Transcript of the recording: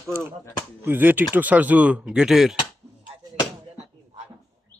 তুই যে টিকটক ছাড়ছু গেটের।